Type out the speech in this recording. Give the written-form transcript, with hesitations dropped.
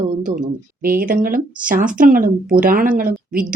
എന്ന് തോന്നുന്നു. വേദങ്ങളും ശാസ്ത്രങ്ങളും പുരാണങ്ങളും.